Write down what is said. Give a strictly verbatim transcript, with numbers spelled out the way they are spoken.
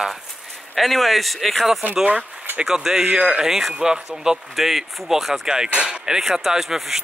Anyways, ik ga er vandoor. Ik had D hierheen gebracht omdat D voetbal gaat kijken. En ik ga thuis mijn